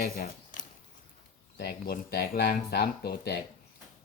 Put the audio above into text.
ครับ แตกบนแตกล่างสามตัวแตก